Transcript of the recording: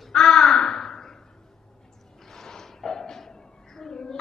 A.